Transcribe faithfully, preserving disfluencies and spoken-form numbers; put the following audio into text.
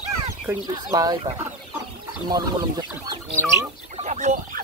ឃើញដូចស្បើយបាទមកមុនលំចិត្ត ចាប់លក់។